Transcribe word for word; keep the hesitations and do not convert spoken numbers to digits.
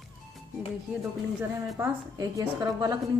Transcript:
ये देखिए दो क्लींजर है मेरे पास, एक ये स्क्रब वाला क्लींजर।